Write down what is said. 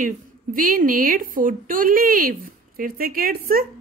We need food to live. फिर से kids.